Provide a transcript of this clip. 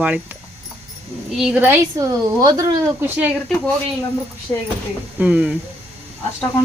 ಭಾಳ ಇತ್ತು. ಈಗ ರೈಸ್ ಹೋದ್ರು ಖುಷಿಯಾಗಿರ್ತೀವಿ, ಹೋಗ್ಲಿಲ್ಲ ಅಂದ್ರೆ ಖುಷಿಯಾಗಿರ್ತೀವಿ. ಅಷ್ಟಕ್ಕೊಂದು.